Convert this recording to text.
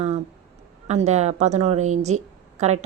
அந்த 11 இன்ச்சு கரெக்டாக.